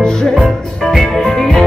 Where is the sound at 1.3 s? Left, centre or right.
Centre.